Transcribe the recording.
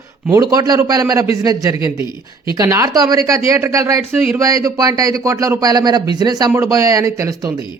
3 కోట్ల రూపాయల మేర బిజినెస్ జరిగింది. ఇక north America theatrical rights 25.5 కోట్ల రూపాయల మేర బిజినెస్ అమ్ముడుపోయాయని తెలుస్తుంది.